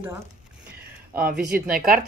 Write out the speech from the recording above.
Да. Визитная карта.